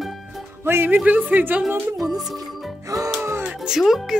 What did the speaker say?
Ay Emir biraz heyecanlandım, bana sürpriz. Çok güzel.